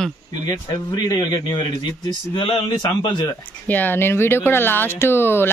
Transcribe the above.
You'll get every day, you'll get new varieties. ಇದೆಲ್ಲ only samples ಇದೆ. Yeah, నేను video కూడా last.